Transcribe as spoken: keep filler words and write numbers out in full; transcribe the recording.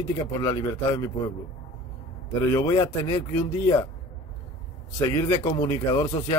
Por la libertad de mi pueblo. Pero yo voy a tener que un día seguir de comunicador social.